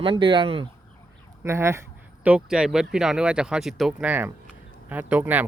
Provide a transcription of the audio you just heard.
มันเดือง นะฮะตกใจเบิดพี่น้องนึกว่าจะเขาสิตกน้ำ ตกน้ำ